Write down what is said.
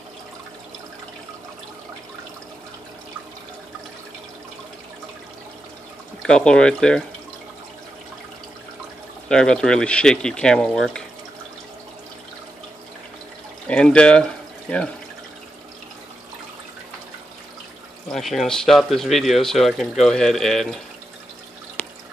A couple right there. Sorry about the really shaky camera work. And yeah. I'm actually going to stop this video so I can go ahead and